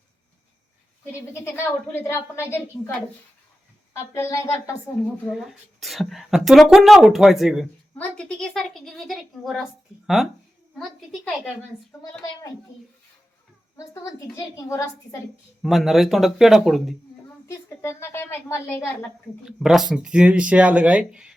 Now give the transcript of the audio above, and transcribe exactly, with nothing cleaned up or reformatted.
कुणी बी किती नावं ठेवली तर आपण नाही जर्किंग काढत, आपल्याला नाही गारठा सहन होत बाबा. आणि तुला कोण नाव उठवायचंय ग? म्हणते ती की सारखी गिमी जर्किंग वर असते. हा. म्हणते ती काय काय माणसं, तुम्हाला काय माहिती? मस्त म्हणते जर्किंग वर असते सारखी. म्हणणाऱ्याच्या तोंडात पेढा पडून दे. मग तीच का, त्यांना काय माहित मला लय गार लागतं ती. बरं असून ते विषय आलं काय.